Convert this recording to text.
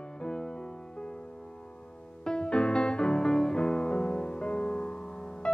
(no speech)